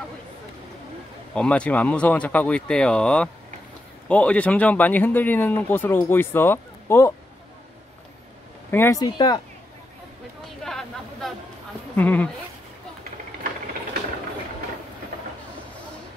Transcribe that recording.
엄마 지금 안 무서운 척하고 있대요. 이제 점점 많이 흔들리는 곳으로 오고 있어. 동이 할 수 있다. 동이가 나보다 안 무서워해?